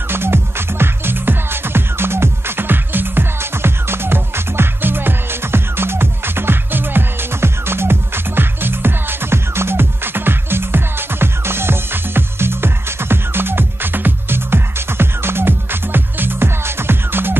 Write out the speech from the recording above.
(no speech)